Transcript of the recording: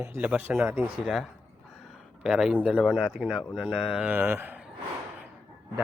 Labas na natin sila. Pero yung dalawa nating nauna na.